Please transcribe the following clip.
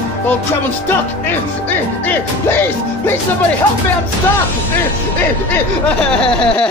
Oh crap, I'm stuck! Please, please somebody help me, I'm stuck!